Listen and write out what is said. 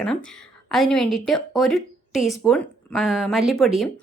അതിന് വേണ്ടിയിട്ട് 1 ടീസ്പൂൺ മല്ലിപ്പൊടിയും.